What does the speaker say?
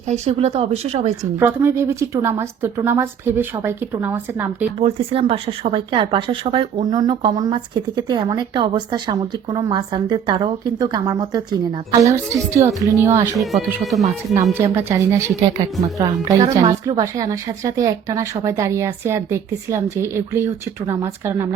খাই সেগুলো তো অবশ্যই সবাই চিনি। প্রথমে ভেবেছি টোনা মাছ, তো টোনা মাছ ভেবে সবাইকে টোনা মাছের নামটাই বলতেছিলাম বাসার সবাইকে। আর বাসার সবাই অন্য অন্য কমন মাছ খেতে খেতে এমন একটা অবস্থা, সামুদ্রিক কোনো মাছ আনতে তারাও কিন্তু আমার মতো চিনে না। আল্লাহর সৃষ্টি অতুলনীয়, আসলে কত শত মাছের নাম যে আমরা জানি না সেটা একমাত্র আমরাই জানি। মাছগুলো বাসায় আনার সাথে সাথে একটানা সবাই দাঁড়িয়ে আছে আর দেখতেছিলাম যে এগুলোই হচ্ছে টোনা মাছ, কারণ আমরা